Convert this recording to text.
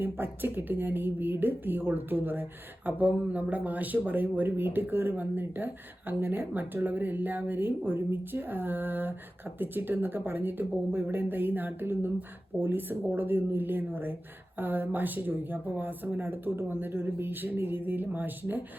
പച്ചക്കിട്ട് ഞാൻ ഈ വീട് തീ കൊളുത്തു എന്ന് പറയും. അപ്പം നമ്മുടെ മാഷ് പറയും, ഒരു വീട്ടിൽ കയറി വന്നിട്ട് അങ്ങനെ മറ്റുള്ളവരെല്ലാവരെയും ഒരുമിച്ച് കത്തിച്ചിട്ടെന്നൊക്കെ പറഞ്ഞിട്ട് പോകുമ്പോൾ ഇവിടെ എന്താ ഈ നാട്ടിലൊന്നും പോലീസും കോടതിയൊന്നും ഇല്ലേ എന്ന് പറയും. മാഷ് ചോദിക്കും. അപ്പോൾ വാസവൻ അടുത്തോട്ട് വന്നിട്ട് ഒരു ഭീഷണി രീതിയിൽ മാഷിനെ